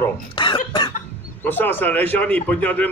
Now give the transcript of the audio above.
Prosím vás, ne žádný, pojďme.